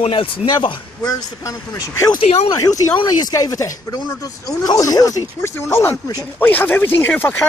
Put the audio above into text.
One else, never. Where's the planning permission? Who's the owner? Who's the owner you gave it to? But owner does. Where's the owner's planning permission? I have everything here for car.